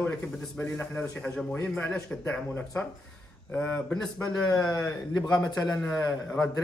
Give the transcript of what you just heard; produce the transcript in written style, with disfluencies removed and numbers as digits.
ولكن بالنسبة لينا حنا شي حاجة مهمة. علاش كتدعمونا أكثر؟ بالنسبة اللي بغى مثلا راه.